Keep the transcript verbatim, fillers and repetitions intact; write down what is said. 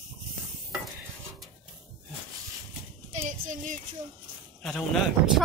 And it's in neutral. I don't know.